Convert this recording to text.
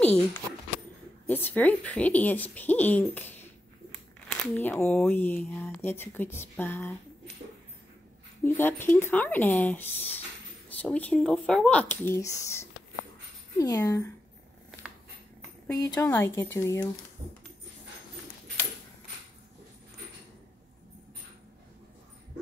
It's very pretty. It's pink. Yeah, oh yeah, that's a good spot. You got pink harness, so we can go for walkies. Yeah. But you don't like it, do you?